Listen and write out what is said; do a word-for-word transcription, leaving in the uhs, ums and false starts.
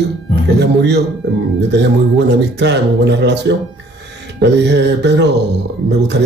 Que ya murió, yo tenía muy buena amistad, muy buena relación. Le dije: Pedro, me gustaría